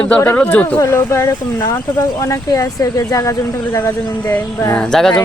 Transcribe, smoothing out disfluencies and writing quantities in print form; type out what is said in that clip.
দরকার হলো যৌতুক। হলো বা এরকম না, অথবা অনেকে আছে যে জায়গা জমি থাকলে জায়গা জমি দেয় বা হ্যাঁ, জায়গা।